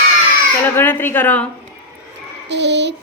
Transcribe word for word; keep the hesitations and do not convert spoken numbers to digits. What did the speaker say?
ચલો, ગણતરી કરો. એક.